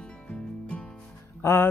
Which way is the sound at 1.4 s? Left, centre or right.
Left.